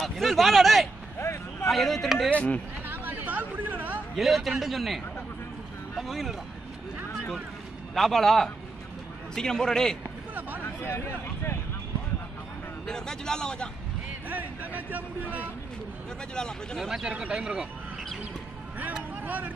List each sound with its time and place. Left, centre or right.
0.0 s speech: centre
1.2 s vehicle: left
1.7 s speech: centre
2.3 s speech: left
2.9 s a sound: right
4.2 s speech: centre
7.9 s speech: centre
10.8 s speech: left
12.8 s speech: centre
14.3 s speech: right
16.7 s speech: centre
17.0 s speech: centre
19.2 s speech: right